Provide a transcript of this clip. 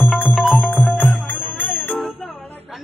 வாடா, என் ராசா, வாடா.